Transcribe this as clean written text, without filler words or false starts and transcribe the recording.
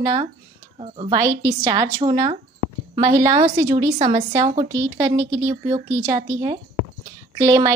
White discharge होना, महिलाओं से जुड़ी समस्याओं को ट्रीट करने के लिए उपयोग की जाती है।